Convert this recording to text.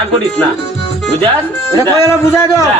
করিস না, বুঝাস? এটা কই হলো বুঝাই দাও।